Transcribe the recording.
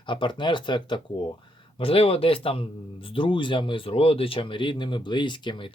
а партнерства як такого. Можливо, десь там з друзями, з родичами, рідними, близькими.